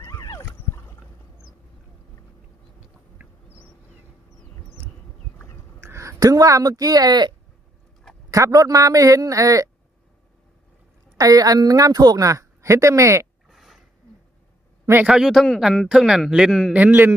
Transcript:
ถึงว่าเมื่อกี้ไอ้ขับรถมาไม่เห็นไอ้อันงามโชคนะ เห็นแต่แม่ แม่เขาอยู่ทั้งอันทั้งนั้นเล่น เห็นเล่น